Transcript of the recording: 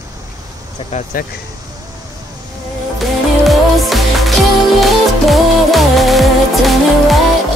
चकाचक।